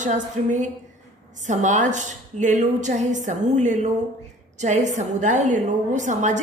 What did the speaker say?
शास्त्र में समाज ले लो, चाहे समूह ले लो, चाहे समुदाय ले लो, वो सामाजिक।